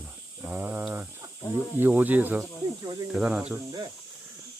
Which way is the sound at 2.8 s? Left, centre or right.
Right.